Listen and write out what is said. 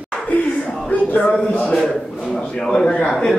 Minchia, ma si scemo. Ragazzi.